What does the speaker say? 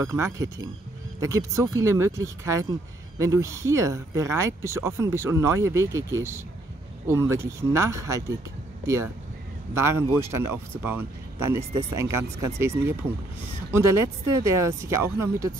Marketing. Da gibt es so viele Möglichkeiten, wenn du hier bereit bist, offen bist und neue Wege gehst, um wirklich nachhaltig dir wahren Wohlstand aufzubauen, dann ist das ein ganz, ganz wesentlicher Punkt. Und der letzte, der sicher auch noch mit dazu